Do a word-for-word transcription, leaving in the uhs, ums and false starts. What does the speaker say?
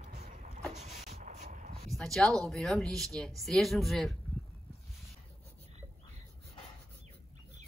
Сначала уберем лишнее, срежем жир.